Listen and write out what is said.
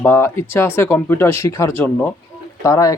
বা ইচ্ছা আছে কম্পিউটার শেখার জন্য, তারা।